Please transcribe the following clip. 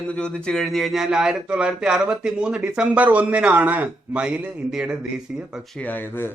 എന്ന് ചോദിച്ചു കഴിഞ്ഞു കഴിഞ്ഞാൽ 1963 ഡിസംബർ 1-നാണ് മയിൽ ഇന്ത്യയുടെ ദേശീയ പക്ഷിയായത്.